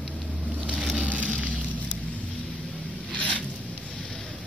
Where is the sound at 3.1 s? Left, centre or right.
Left.